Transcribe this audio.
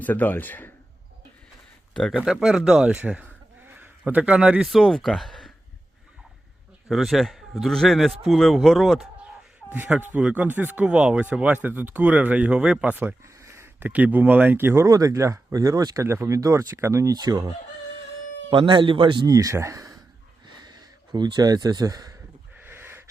Далі. Так, а тепер далі. Отака нарисовка. Короче, в дружини спулив город. Як спулив, конфіскував. Ось, бачите, тут кури вже його випасли. Такий був маленький городик для огірочка, для помідорчика, ну нічого. Панелі важніше. Получається, що.